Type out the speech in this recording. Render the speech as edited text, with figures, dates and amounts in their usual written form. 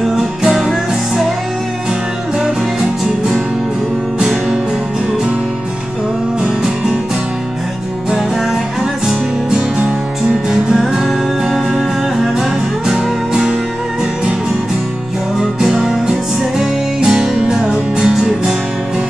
You're gonna say you love me too. Oh, and when I ask you to be mine, you're gonna say you love me too.